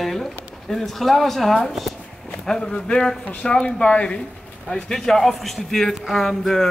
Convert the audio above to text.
In het glazen huis hebben we werk van Salim Bairi. Hij is dit jaar afgestudeerd aan de